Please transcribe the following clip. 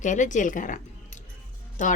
జీలకర్ర.